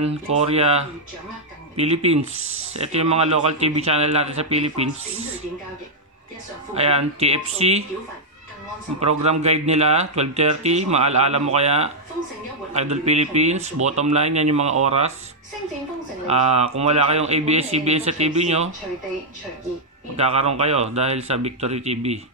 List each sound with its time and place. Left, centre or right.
0.0 s speech: centre
2.3 s speech: right
2.7 s speech: centre
6.7 s speech: centre
9.2 s speech: centre
16.3 s speech: centre
20.2 s speech: centre